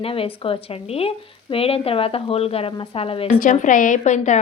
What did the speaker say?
వేసుకోవచ్చండి. వేడైన తర్వాత హోల్ గరం మసాలా వేసి కొంచెం ఫ్రై అయిపోయిన తర్వాత.